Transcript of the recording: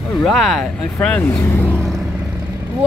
All right, my friends.